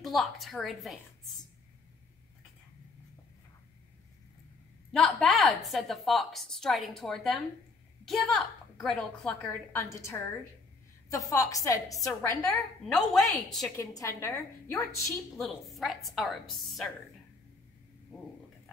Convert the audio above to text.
Blocked her advance. Look at that. Not bad, said the fox, striding toward them. Give up, Gretel cluckered, undeterred. The fox said, surrender? No way, chicken tender. Your cheap little threats are absurd. Ooh, look at that.